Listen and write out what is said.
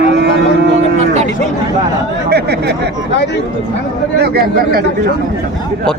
কত?